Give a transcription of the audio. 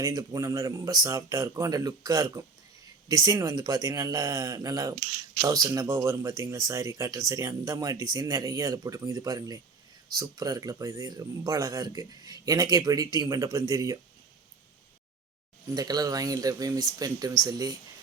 இந்த பூனம்லாம் ரொம்ப சாஃப்டாக இருக்கும், அந்த லுக்காக இருக்கும். டிசைன் வந்து பார்த்தீங்கன்னா நல்லா நல்லா 1000 அபவ் வரும் பார்த்தீங்களா. Sorry, cotton sorry, அந்த மாதிரி டிசைன் நிறைய அதில் போட்டிருப்பாங்க. இது பாருங்களேன், சூப்பராக இருக்குல்லப்பா. இது ரொம்ப அழகாக இருக்குது. எனக்கே இப்போ எடிட்டிங் பண்ணுறப்ப தெரியும், இந்த கலர் வாங்கிட்டு போய் மிஸ் பண்ணிட்டோம்னு சொல்லி.